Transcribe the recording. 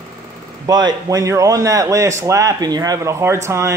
But when you're on that last lap and you're having a hard time